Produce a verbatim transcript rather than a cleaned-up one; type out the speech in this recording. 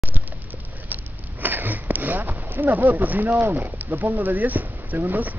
¿Ya? Una foto, si no, lo pongo de diez segundos.